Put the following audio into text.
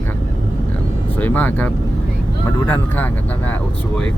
ครับครับ สวยมากครับ มาดูด้านข้างกันด้านหน้าโอ้สวย